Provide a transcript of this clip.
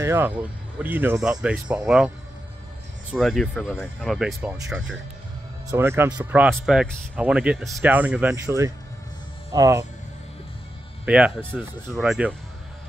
Oh, well, what do you know about baseball? Well, that's what I do for a living. I'm a baseball instructor. So when it comes to prospects, I want to get into scouting eventually. But yeah, this is what I do.